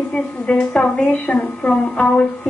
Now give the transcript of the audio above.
It is the salvation from our